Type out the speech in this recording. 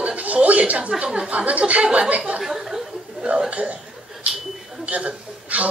我的头也这样子动的话，那就太完美了。 Okay. Given. 好。